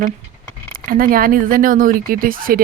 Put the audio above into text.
എന്നാൽ ഞാനിത് തന്നെ ഒന്ന് ഉരുക്കിയിട്ട് ശരി.